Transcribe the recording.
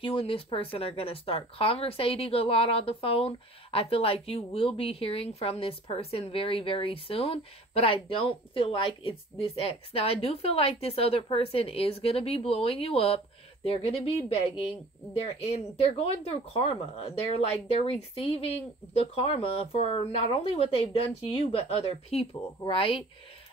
You and this person are going to start conversating a lot on the phone. I feel like you will be hearing from this person very, very soon, but I don't feel like it's this ex. Now, I do feel like this other person is going to be blowing you up. They're going to be begging. They're going through karma. They're receiving the karma for not only what they've done to you, but other people, right?